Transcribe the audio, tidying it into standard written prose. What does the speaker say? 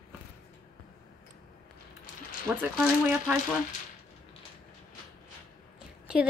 What's it climbing way up high for? To